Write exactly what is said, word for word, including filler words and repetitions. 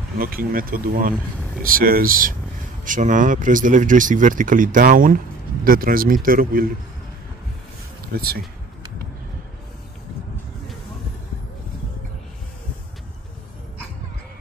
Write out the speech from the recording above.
Locking method one, it says, Shona, press the left joystick vertically down, the transmitter will, let's see.